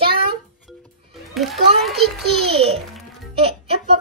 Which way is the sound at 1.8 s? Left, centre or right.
Centre.